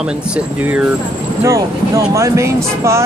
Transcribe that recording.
And sit and do your... No, my main spot.